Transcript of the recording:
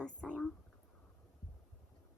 되었어요.